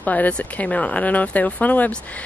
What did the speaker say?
Spiders that came out. I don't know if they were funnel webs.